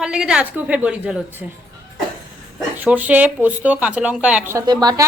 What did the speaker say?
ভালো লেগেছে, আজকেও ফের বড়ির ঝাল হচ্ছে। সর্ষে, পোস্ত, কাঁচা লঙ্কা একসাথে বাটা।